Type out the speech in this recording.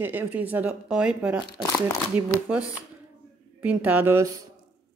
Que he utilizado hoy para hacer dibujos pintados.